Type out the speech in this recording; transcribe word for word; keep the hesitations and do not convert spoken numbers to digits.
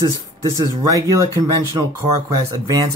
This is, this is regular conventional CarQuest Advanced.